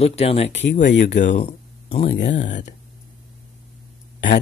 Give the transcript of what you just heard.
Look down that keyway, you go, oh my God. How